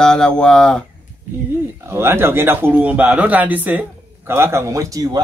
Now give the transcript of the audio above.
Wa Anti ogenda kulumba ate otandise Kabaka ng'omu ekitiibwa.